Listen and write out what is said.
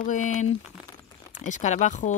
Escarabajo.